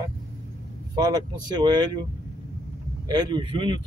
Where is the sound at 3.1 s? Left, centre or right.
Centre.